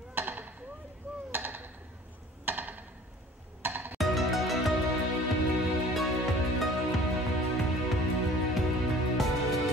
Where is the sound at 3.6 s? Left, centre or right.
Right.